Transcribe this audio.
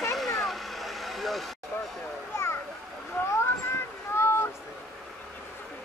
Ja,